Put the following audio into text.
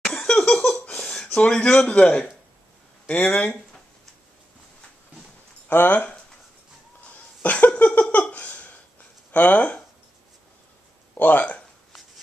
So what are you doing today? Anything? Huh? Huh? What?